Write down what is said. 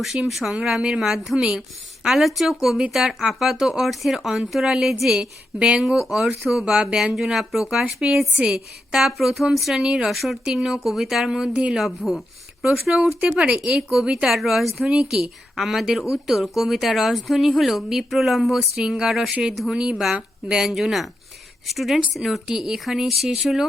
অসীম সংগ্রামের মাধ্যমে আলোচ্য কবিতার আপাত অর্থের অন্তরালে যে ব্যঙ্গ অর্থ বা ব্যঞ্জনা প্রকাশ পেয়েছে তা প্রথম শ্রেণীর রসোত্তীর্ণ কবিতার মধ্যেই লভ্য। প্রশ্ন উঠতে পারে, এই কবিতার রসধ্বনি কি? আমাদের উত্তর, কবিতার রসধ্বনি হল বিপ্রলম্ভ শৃঙ্গারসের ধ্বনি বা ব্যঞ্জনা। স্টুডেন্টস, নোটটি এখানেই শেষ হলো।